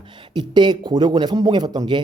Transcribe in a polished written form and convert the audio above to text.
이때 고려군의 선봉에 섰던 게